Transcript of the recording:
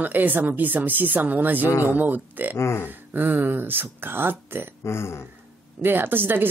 A さんも B さんも C さんも同じように思うって。うん、そっかって。で、私だけじ